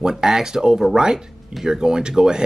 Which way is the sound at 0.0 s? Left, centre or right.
Centre.